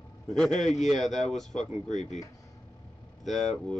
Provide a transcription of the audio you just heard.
Yeah, that was fucking creepy. That was.